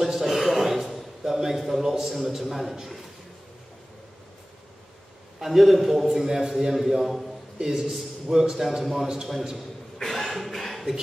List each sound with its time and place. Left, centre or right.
0.0 s a sound: centre
1.8 s a man's voice: centre
5.4 s a man's voice: centre
7.5 s a man's voice: centre
9.0 s a man's voice: centre
9.9 s a sound: centre